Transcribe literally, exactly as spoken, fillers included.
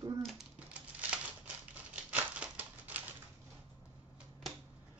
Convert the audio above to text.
Corner.